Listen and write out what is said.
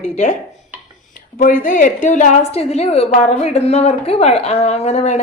വേണ്ടിയിട്ട്. അപ്പോൾ ഇത് ഏറ്റവും ലാസ്റ്റ് ഇതിൽ വറവിടുന്നവർക്ക് അങ്ങനെ വേണമെങ്കിൽ.